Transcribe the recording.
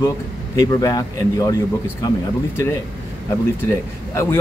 Book, paperback, and the audiobook is coming, I believe today. We